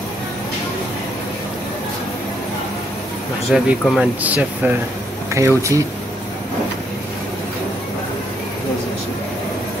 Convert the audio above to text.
مرحبا بكم عند الشيف قيوتي.